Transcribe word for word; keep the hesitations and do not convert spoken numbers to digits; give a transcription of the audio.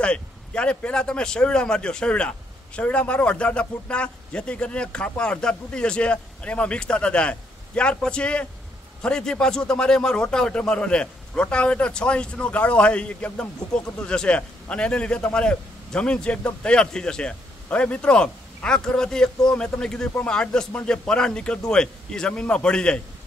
જાય ત્યારે પહેલાં તમે સૈવડા મારજો. સૈવડા સૈવડા મારો અડધા અડધા ફૂટના, જેથી કરીને ખાપા અડધા તૂટી જશે અને એમાં મિક્સ થતા જાય. ત્યાર પછી ફરીથી પાછું તમારે એમાં રોટાવેટર મારવાનું છે. રોટાવેટર છ ઇંચનો ગાળો હોય એ એકદમ ભૂકો કરતો જશે અને એને લીધે તમારે જમીન છે એકદમ તૈયાર થઈ જશે. હવે મિત્રો, આ કરવાથી એક તો મેં તમને કીધું એ પ્રમાણે આઠ દસ મણ જે પરાણ નીકળતું હોય એ જમીનમાં ભળી જાય.